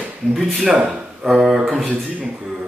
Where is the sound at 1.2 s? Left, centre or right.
Centre.